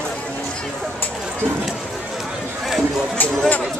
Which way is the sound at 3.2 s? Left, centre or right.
Left.